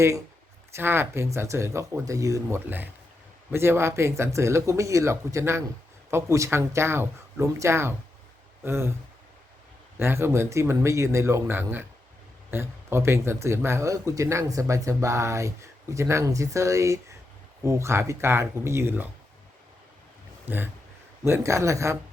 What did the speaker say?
ลงชาติเพลงสรรเสริญก็ควรจะยืนหมดแหละ ไม่ใช่ว่าเพลงสรรเสริญแล้วกูไม่ยืนหรอกกูจะนั่ง เพราะกูชังเจ้า ล้มเจ้า เออ นะก็เหมือนที่มันไม่ยืนในโรงหนังอะนะพอเพลงสรรเสริญมาเออกูจะนั่งสบายๆกูจะนั่งเฉยๆ กูขาพิการกูไม่ยืนหรอก นะเหมือนกันแหละครับ